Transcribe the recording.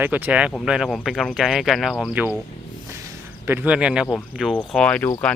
ลค์กดแชร์ให้ผมด้วยนะผมเป็นกำลังใจให้กันนะผมอยู่ เป็นเพื่อนกันนะผมอยู่คอยดูการ